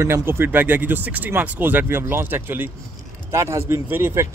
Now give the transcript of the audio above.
ने हमको फीडबैक दिया कि जो 60 marks course that we have launched actually that has been very effective.